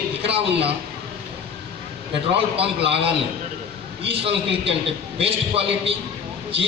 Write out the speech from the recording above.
ఇక్కడ ఉన్న petrol pump లాగానే ఈ సంస్కృతి అంటే బెస్ట్ క్వాలిటీ.